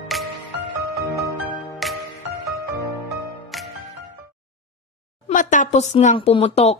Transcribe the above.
Matapos ngang pumutok